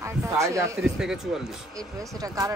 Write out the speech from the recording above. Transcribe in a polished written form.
Size 38 থেকে 44। এই dress এটা।